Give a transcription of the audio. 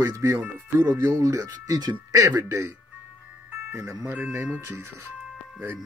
Be on the fruit of your lips each and every day. In the mighty name of Jesus. Amen.